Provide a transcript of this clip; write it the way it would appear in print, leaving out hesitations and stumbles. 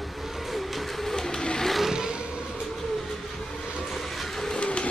(no speech)